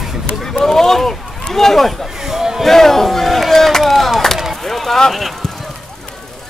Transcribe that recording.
Dobrý balón! Jo tam!